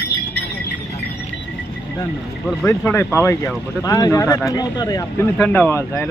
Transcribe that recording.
बरं, बैल सोडाय पावाय घ्या बरं. तुम्ही नव्हता रे, तुम्ही थंड व्हायला जायला.